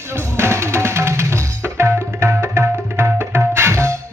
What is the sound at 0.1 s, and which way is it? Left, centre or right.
Music, right.